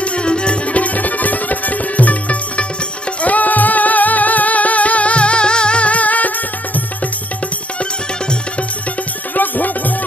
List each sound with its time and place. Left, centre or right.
0.2 s music: left
0.7 s music: left
5.9 s music: left
9.3 s music: left